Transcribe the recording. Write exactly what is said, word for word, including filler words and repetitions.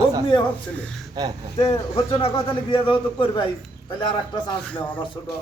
হোক মেয়ে হোক ছেলে। হ্যাঁ হ্যাঁ। তে হচ্ছে না, কয় তাহলে বিয়ে তো করবাই, তাহলে আর একটা চান্স নাও আমার ছোট।